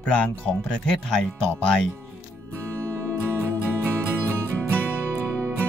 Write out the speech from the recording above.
รางของประเทศไทยต่อไป